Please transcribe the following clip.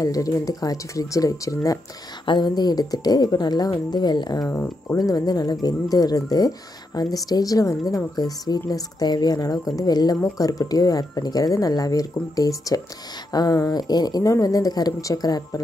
Already வந்து காய்ச்சி ஃப்ரிட்ஜில் வச்சுருந்தேன். அதை வந்து எடுத்துகிட்டு இப்போ நல்லா வந்து உளுந்து வந்து நல்லா வெந்து இருந்து அந்த ஸ்டேஜில் வந்து நமக்கு ஸ்வீட்னஸ்க்கு தேவையான அளவுக்கு வந்து வெல்லமோ கருப்பட்டியோ ஆட் பண்ணிக்கிறது நல்லாவே இருக்கும் டேஸ்ட்டு. இன்னொன்று வந்து இந்த கரும்பு சக்கரை ஆட் பண்ண.